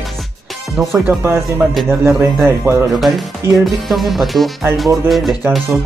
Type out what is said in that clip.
No fue capaz de mantener la renta del cuadro local y el Brighton empató al borde del descanso.